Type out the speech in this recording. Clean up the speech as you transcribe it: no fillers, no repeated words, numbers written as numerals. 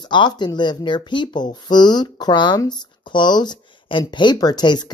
Often live near people. Food, crumbs, clothes, and paper taste good.